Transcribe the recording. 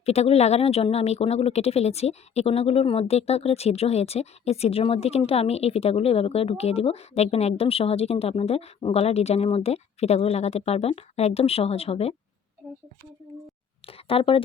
ফিতাগুলো লাগানোর জন্য আমি এই কোনাগুলো কেটে ফেলেছি। এই কোনাগুলোর মধ্যে একটা করে ছিদ্র হয়েছে। এই ছিদ্রের মধ্যে কিন্তু আমি এই ফিতাগুলো এভাবে করে ঢুকিয়ে দিব। দেখবেন একদম সহজে কিন্তু আপনাদের গলার ডিজাইনের মধ্যে ফিতাগুলো লাগাতে পারবেন আর একদম সহজ হবে। তারপরে।